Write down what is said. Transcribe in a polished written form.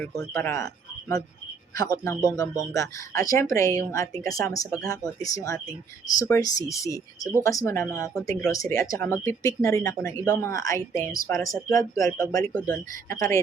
Gold para maghakot ng bonggang-bongga. At syempre, yung ating kasama sa paghakot is yung ating Super CC. So bukas mo na mga konting grocery at saka magpipick na rin ako ng ibang mga items para sa 12/12 pagbalik ko doon, naka-ready.